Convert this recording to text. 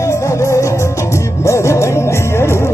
ಇಬ್ಬರು ತಂಗಿಯರು.